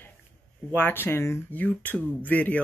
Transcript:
Watching YouTube videos.